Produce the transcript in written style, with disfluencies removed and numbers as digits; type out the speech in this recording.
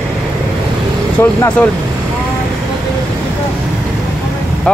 Sold na, sold.